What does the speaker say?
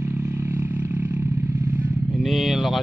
Ini lokasi.